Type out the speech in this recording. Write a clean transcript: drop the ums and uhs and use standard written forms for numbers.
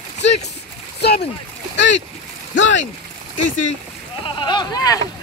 6, 7, 8, 9. Easy.